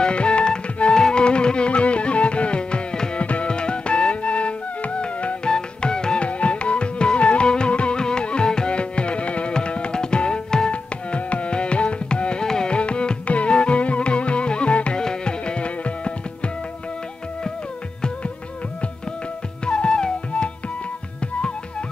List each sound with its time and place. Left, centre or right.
0.0 s music: left
10.7 s music: left
19.6 s music: left